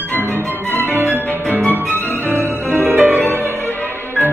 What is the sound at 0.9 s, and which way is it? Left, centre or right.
Music, right.